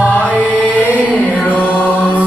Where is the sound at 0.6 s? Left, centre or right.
Left.